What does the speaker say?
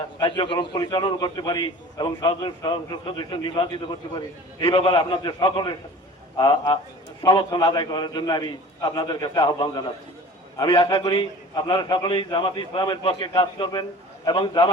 কার্যক্রম পরিচালনা করতে পারি এবং সংসদ সদস্য নির্বাচিত করতে পারি। এই ব্যাপারে আপনাদের সকলের সমর্থন আদায় করার জন্য আমি আপনাদের কাছে আহ্বান জানাচ্ছি। আমি আশা করি আপনারা সকলেই জামাত ইসলামের পক্ষে কাজ করবেন এবং জামাত।